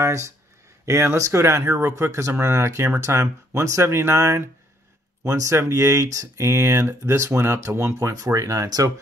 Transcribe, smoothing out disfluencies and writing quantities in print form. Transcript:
And let's go down here real quick because I'm running out of camera time. 179, 178, and this went up to 1.489. So